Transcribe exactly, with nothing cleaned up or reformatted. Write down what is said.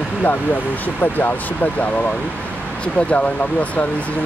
ပြီးလာပြီးတော့ရှစ်ပတ်ကြာရှစ်ပတ်ကြာတော့ပါပြီ။ရှစ်ပတ်ကြာတော့နောက်ပြီးတော့ sterilization။